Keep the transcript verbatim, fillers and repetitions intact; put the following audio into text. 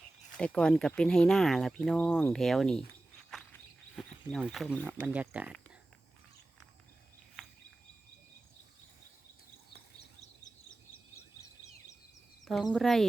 แต่ก่อนก็เป็นไฮนาล่ะพี่น้องแถวนี้ พี่น้องชมเนาะบรรยากาศ ท้องไร่